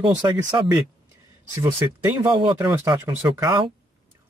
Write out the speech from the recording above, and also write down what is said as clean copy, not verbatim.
Consegue saber se você tem válvula termostática no seu carro.